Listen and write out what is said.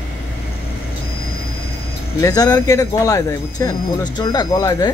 Laser আর কি এটা গলায় দেয়, বুঝছেন? কোলেস্ট্রলটা গলায় দেয়।